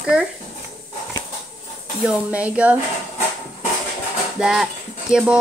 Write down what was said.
Yomega, that Gibble.